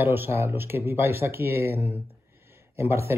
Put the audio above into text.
A los que viváis aquí en Barcelona.